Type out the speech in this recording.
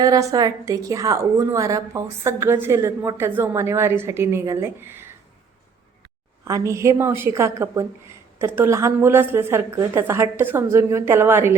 तर असं वाटते की हा ऊन, वारा, पाऊस सगळं झेलत मोठ्या जोमाने वारीसाठी निघाले. आणि हे मावशी काका पण तर तो लहान मुलं असल्यासारखं त्याचा हट्ट समजून घेऊन त्याला वारीला.